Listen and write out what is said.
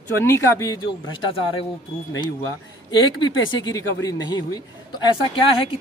चौन्नी का भी जो भ्रष्टाचार है वो प्रूफ नहीं हुआ, एक भी पैसे की रिकवरी नहीं हुई। तो ऐसा क्या है कि